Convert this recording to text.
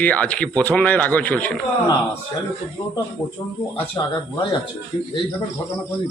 আজকে প্রথম না এর আগেও চলছিল? না, শিয়ালের উপদ্রবটা প্রচণ্ড আছে, আগা গোড়াই আছে, কিন্তু এইভাবে ঘটনা কোনোদিন।